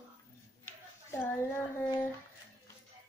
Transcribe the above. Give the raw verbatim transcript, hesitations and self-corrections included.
डालना है।